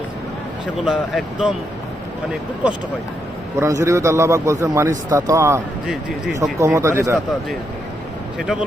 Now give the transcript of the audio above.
সেগুলা একদম মানে খুব কষ্ট হয়। কোরআন শরীফে তো আল্লাহ পাক বলছেন মানিস তাতা, জি জি জি সক্ষমতা যেটা। জি, সেটা।